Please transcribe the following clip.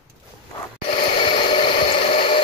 (no speech)